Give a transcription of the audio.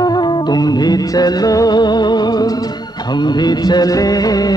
तुम भी चलो हम भी चले।